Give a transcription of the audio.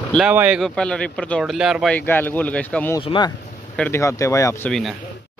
ले भाई एक पहले रिपर तोड़ लिया और भाई गैल गुल गया इसका मुंह में, फिर दिखाते हैं भाई आप सभी ने।